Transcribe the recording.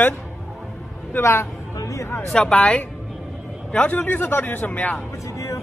人，对吧？很厉害。小白。然后这个绿色到底是什么呀？不吉丁。